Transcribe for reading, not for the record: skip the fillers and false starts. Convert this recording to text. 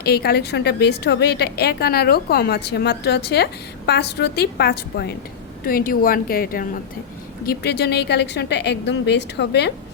এই কালেকশনটা বেস্ট হবে। এটা এক আনারও কম আছে, মাত্র আছে 5 রতি 5 পয়েন্ট, 21 ক্যারেটের মধ্যে। গিফটের জন্য এই কালেকশনটা একদম বেস্ট হবে।